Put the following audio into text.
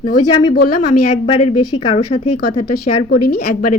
ওই যে আমি বললাম, আমি একবারের বেশি কারোর সাথেই কথাটা শেয়ার করিনি, একবারের।